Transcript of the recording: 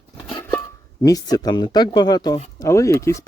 Місця там не так багато, але якийсь.